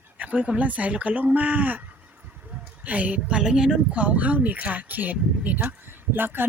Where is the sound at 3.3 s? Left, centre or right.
Centre.